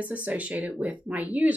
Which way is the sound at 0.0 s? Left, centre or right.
Right.